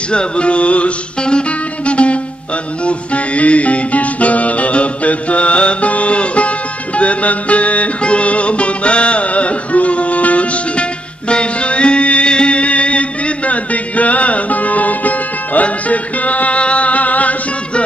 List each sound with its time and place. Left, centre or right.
0.1 s music: left